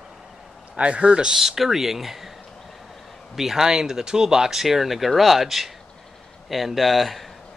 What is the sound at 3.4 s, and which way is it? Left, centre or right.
Speech, centre.